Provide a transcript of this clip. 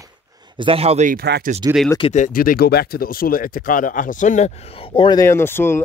Is that how they practice? Do they look at do they go back to the usul al-i'tiqad al-Ahl Sunnah, or are they on the usul